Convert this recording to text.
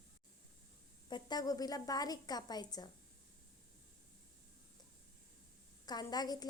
पत्तागोबीला बारीक कापायचं. कांदा घेतला.